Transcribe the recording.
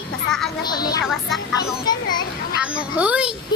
Masaag na po mi kawasak among huy.